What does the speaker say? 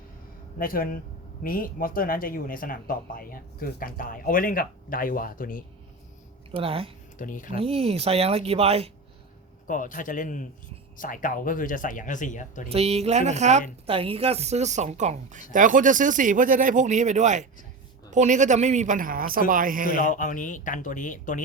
ใน turn นี้ monster นั้นจะอยู่ในสนามต่อไปฮะคือการตายเอาไว้เล่นกับไดวาตัวนี้ ตัวไหน ตัวนี้ครับ นี่ใส่อย่างละกี่ใบ ก็ถ้าจะเล่นสายเก่าก็คือจะใส่อย่างละสี่ฮะตัวนี้ สี่อีกแล้วนะครับ ที่ผมเคยเล่น แต่อย่างนี้ก็ซื้อสองกล่อง แต่คนจะซื้อสี่เพื่อจะได้พวกนี้ไปด้วย ใช่ พวกนี้ก็จะไม่มีปัญหาสบายแฮ คือเราเอานี้กันตัวนี้ตัวนี้